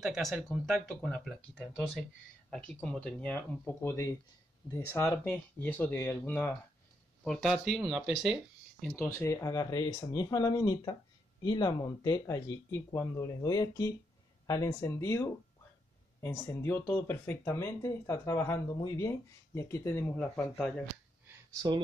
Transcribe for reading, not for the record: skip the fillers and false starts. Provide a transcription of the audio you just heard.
Que hace el contacto con la plaquita. Entonces aquí, como tenía un poco de desarme y eso de alguna portátil, una PC, entonces agarré esa misma laminita y la monté allí, y cuando le doy aquí al encendido, encendió todo perfectamente, está trabajando muy bien. Y aquí tenemos la pantalla. Solo.